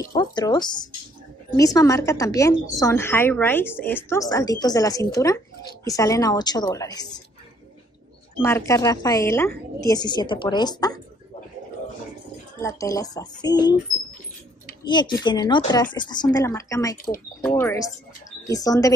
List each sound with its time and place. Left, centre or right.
0.1 s a woman's voice: centre
8.4 s a woman's voice: centre
12.5 s a woman's voice: centre
14.9 s a woman's voice: centre